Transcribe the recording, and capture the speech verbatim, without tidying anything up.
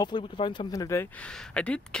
Hopefully we can find something today. I did